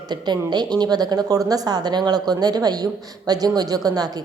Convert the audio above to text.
എടുത്തിട്ടുണ്ട്. ഇനിയിപ്പോൾ അതൊക്കെ കൊടുന്ന സാധനങ്ങളൊക്കെ ഒന്ന് ഒരു വയ്യും വജ്ജും കൊജ്ജൊക്കെ ഒന്ന് ആക്കി.